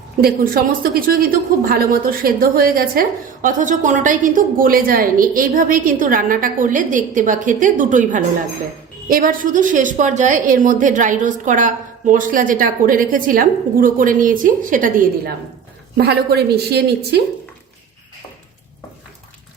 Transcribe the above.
দেখুন, সমস্ত কিছুই কিন্তু খুব ভালো মতো সেদ্ধ হয়ে গেছে, অথচ কোনোটাই কিন্তু গলে যায়নি। এইভাবেই কিন্তু রান্নাটা করলে দেখতে বা খেতে দুটোই ভালো লাগবে। এবার শুধু শেষ পর্যায়ে এর মধ্যে ড্রাই রোস্ট করা মশলা যেটা করে রেখেছিলাম, গুঁড়ো করে নিয়েছি, সেটা দিয়ে দিলাম। ভালো করে মিশিয়ে নিচ্ছি।